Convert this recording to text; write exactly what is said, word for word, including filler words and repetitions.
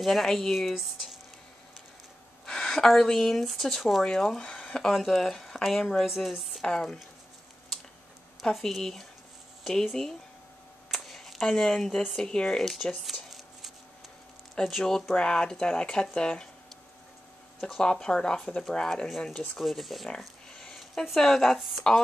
And then I used Arlene's tutorial on the I Am Rose's um, Puffy Daisy. And then this here is just a jeweled brad that I cut the, the claw part off of the brad and then just glued it in there. And so that's all.